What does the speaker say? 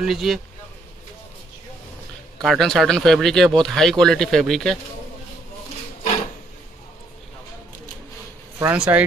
लीजिए, carton satin fabric है, बहुत high quality fabric है। Front side.